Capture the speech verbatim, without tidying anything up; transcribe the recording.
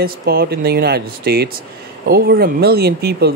Spot in the United States. Over a million people.